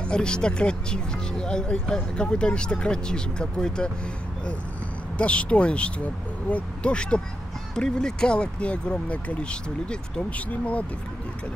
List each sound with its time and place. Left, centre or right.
0.0 s speech: centre
5.1 s speech: centre